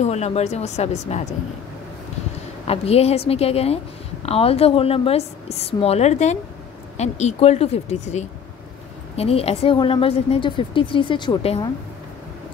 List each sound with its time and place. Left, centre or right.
0.0 s a woman's voice: left
2.6 s a woman's voice: left